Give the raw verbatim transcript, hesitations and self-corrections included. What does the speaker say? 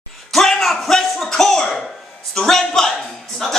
Grandma, press record! It's the red button. It's not that.